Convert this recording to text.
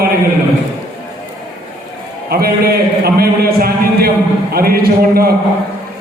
അവരുടെ അമ്മയുടെ സാന്നിധ്യം അറിയിച്ചുകൊണ്ട്.